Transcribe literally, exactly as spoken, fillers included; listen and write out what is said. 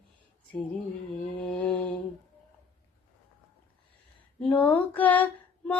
ಸಿರಿಯೇ. ಲೋಕ.